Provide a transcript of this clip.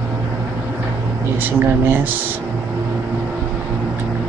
Yes, Singkamas.